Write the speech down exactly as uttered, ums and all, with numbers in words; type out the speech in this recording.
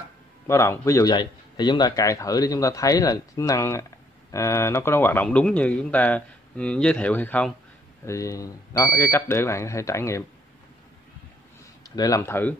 Báo động, ví dụ vậy. Thì chúng ta cài thử để chúng ta thấy là tính năng à, nó có nó hoạt động đúng như chúng ta giới thiệu hay không. Thì đó là cái cách để các bạn có thể trải nghiệm để làm thử.